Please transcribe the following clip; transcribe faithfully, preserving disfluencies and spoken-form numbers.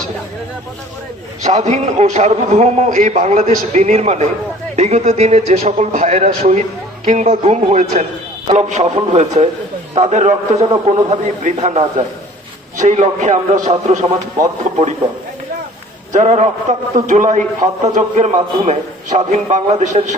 স্বাধীন ও সার্বভৌম এই বাংলাদেশ বিনির্মাণে বিগত দিনে যে সকল ভাইয়েরা শহীদ কিংবা গুম হয়েছেন, বিপ্লব সফল হয়েছে, তাদের রক্ত যেন কোনোভাবেই বৃথা না যায়, সেই লক্ষ্যে আমরা ছাত্র সমাজ বদ্ধপরিকর। যারা রক্তাক্ত জুলাই হত্যাযজ্ঞের মাধ্যমে স্বাধীন বাংলাদেশের।